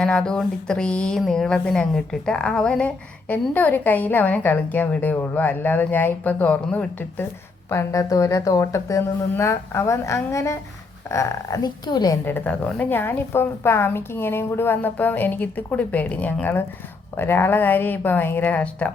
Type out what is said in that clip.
ഞാൻ അതുകൊണ്ട് ഇത്രയും നീളത്തിന് അങ്ങിട്ടിട്ട് അവന് എന്റെ ഒരു കയ്യിൽ അവനെ കളിക്കാൻ വിടുകയുള്ളൂ. അല്ലാതെ ഞാൻ ഇപ്പം തുറന്ന് വിട്ടിട്ട് പണ്ടത്തെ പോലെ തോട്ടത്തിൽ നിന്ന് നിന്നാൽ അവൻ അങ്ങനെ നിൽക്കൂല എന്റെ അടുത്ത്. അതുകൊണ്ട് ഞാനിപ്പം ആമിക്ക് ഇങ്ങനെയും കൂടി വന്നപ്പം എനിക്ക് ഇത്തിക്കൂടി പേടി. ഞങ്ങൾ ഒരാളെ കാര്യം ഇപ്പം ഭയങ്കര കഷ്ടം.